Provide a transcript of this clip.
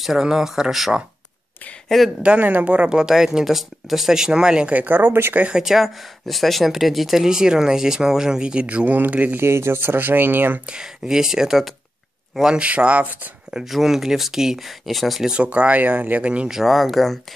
Все равно хорошо. Этот данный набор обладает достаточно маленькой коробочкой, хотя достаточно детализированной. Здесь мы можем видеть джунгли, где идет сражение, весь этот ландшафт джунглевский. Здесь у нас лицо Кая, Лего Ниндзяго.